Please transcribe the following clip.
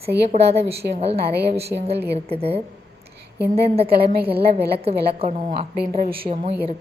செய்யக்கூடாத விஷயங்கள் நிறைய விஷயங்கள் இருக்குது. எந்தெந்த கிழமைகளில் விளக்கு விளக்கணும் அப்படின்ற விஷயமும் இருக்குது.